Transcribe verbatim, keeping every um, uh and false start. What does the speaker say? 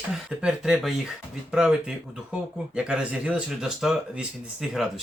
Тепер треба їх відправити у духовку, яка розігрілася вже до ста вісімдесяти градусів.